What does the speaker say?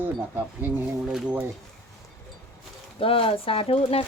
อนะครับเฮงๆรวย ก็สาธุนะ